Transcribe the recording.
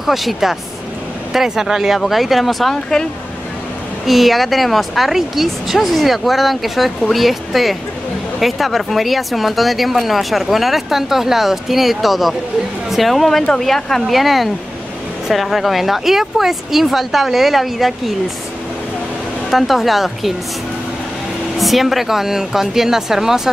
Joyitas. Tres en realidad, porque ahí tenemos a Ángel. Y acá tenemos a Ricky's. Yo no sé si se acuerdan que yo descubrí esta perfumería hace un montón de tiempo en Nueva York. Bueno, ahora está en todos lados, tiene de todo. Si en algún momento viajan, vienen, se las recomiendo. Y después, infaltable de la vida, Kiehl's. Está en todos lados Kiehl's. Siempre con tiendas hermosas.